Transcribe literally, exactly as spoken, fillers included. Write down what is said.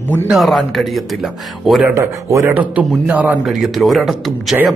മുന്നേറാൻ കഴിയത്തില്ല. ഒരിട ഒരിടത്തും മുന്നേറാൻ കഴിയത്തില്ല. ഒരിടത്തും ജയം.